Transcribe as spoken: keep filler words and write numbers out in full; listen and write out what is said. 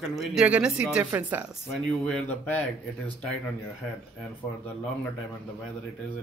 They're gonna see different styles. When you wear the peg, it is tight on your head, and for the longer time and the weather it is.